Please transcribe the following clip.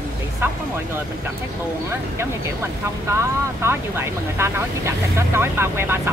Bị sốc á mọi người, mình cảm thấy buồn á, giống như kiểu mình không có như vậy mà người ta nói với cảnh là kết nối ba que ba sọc.